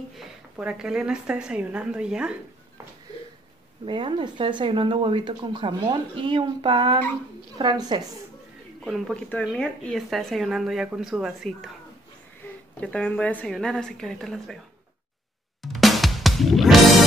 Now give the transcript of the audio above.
Por acá Elena está desayunando ya. Vean, está desayunando huevito con jamón y un pan francés con un poquito de miel y está desayunando ya con su vasito. Yo también voy a desayunar, así que ahorita las veo.